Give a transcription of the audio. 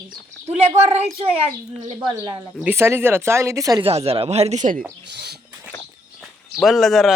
तुला गोर राहायचं आज लय बोलायला लागला. दिसाली जरा चांगली दिसाली, जा जरा बाहेर दिसाली बनला जरा.